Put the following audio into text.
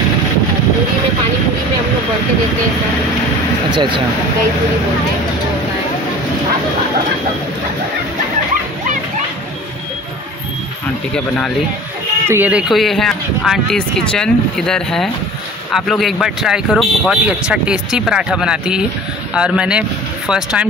पूरी में, पानी पूरी में हम लोग भर के देते हैं सब। अच्छा। दही पूरी बोलते हैं, वो होता है। आंटी क्या बना ली। तो ये देखो, ये है आंटीज़ किचन, इधर है। आप लोग एक बार ट्राई करो, बहुत ही अच्छा टेस्टी पराठा बनाती है। और मैंने फर्स्ट टाइम।